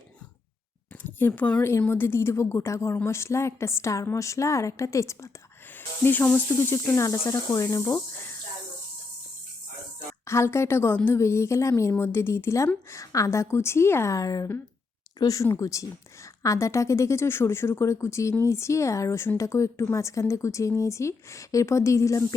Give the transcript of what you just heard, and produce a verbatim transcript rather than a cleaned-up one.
এরপর এর মধ্যে দিয়ে দেবো গোটা গরম মশলা, একটা স্টার মশলা আর একটা তেজপাতা। দিয়ে সমস্ত কিছু একটু নাড়াচাড়া করে নেব। হালকা একটা গন্ধ বেরিয়ে গেলে আমি এর মধ্যে দিয়ে দিলাম আদা কুচি আর রসুন কুচি। আদাটাকে দেখেছো সরু সরু করে কুচিয়ে নিয়েছি আর রসুনটাকেও একটু মাঝখান দিয়ে কুচিয়ে নিয়েছি। এরপর দিয়ে দিলাম।